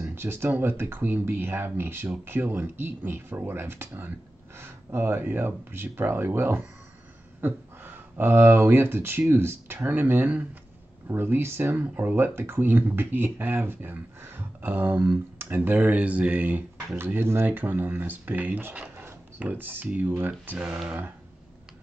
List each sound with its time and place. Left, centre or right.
0.1 s speech: right
9.8 s speech: right
16.9 s speech: right
17.5 s speech: right
20.5 s speech: centre